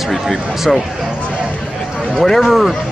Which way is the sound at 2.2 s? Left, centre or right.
Centre.